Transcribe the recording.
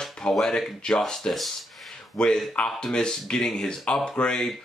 Poetic justice with Optimus getting his upgrade.